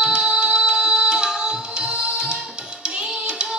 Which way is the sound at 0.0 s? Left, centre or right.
Right.